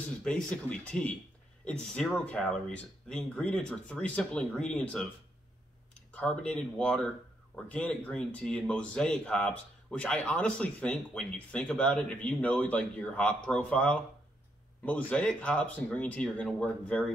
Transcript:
This is basically tea. It's 0 calories. The ingredients are 3 simple ingredients of carbonated water, organic green tea, and Mosaic hops, which I honestly think, when you think about it, if you know like your hop profile, Mosaic hops and green tea are going to work very